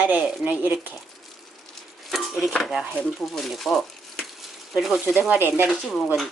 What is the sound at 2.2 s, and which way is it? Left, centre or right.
Dishes, centre.